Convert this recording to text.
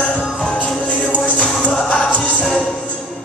Can't believe the words to what I just said.